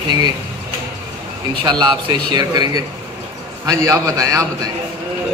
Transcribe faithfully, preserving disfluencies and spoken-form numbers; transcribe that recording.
देखेंगे इंशाल्लाह, आपसे शेयर करेंगे। हाँ जी, आप बताएं, आप बताएं।